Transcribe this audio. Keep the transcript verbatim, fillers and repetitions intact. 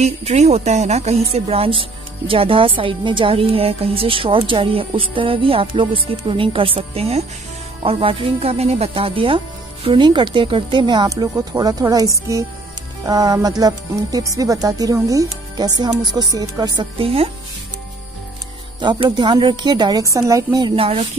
Tree होता है ना, कहीं से ब्रांच ज़्यादा साइड में जा रही है, कहीं से शॉर्ट जा रही है, उस तरह भी आप लोग उसकी प्रूनिंग कर सकते हैं। और वाटरिंग का मैंने बता दिया। प्रूनिंग करते करते मैं आप लोग को थोड़ा थोड़ा इसकी आ, मतलब टिप्स भी बताती रहूंगी कैसे हम उसको सेव कर सकते हैं। तो आप लोग ध्यान रखिए, डायरेक्ट सनलाइट में ना रखिए।